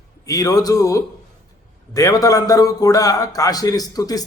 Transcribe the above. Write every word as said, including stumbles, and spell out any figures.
ఈరోజు దేవతలందరూ కూడా కాశీని స్తుతి.